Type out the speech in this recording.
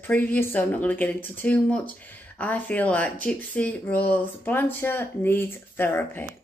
Previous, so I'm not going to get into too much. I feel like Gypsy Rose Blanchard needs therapy.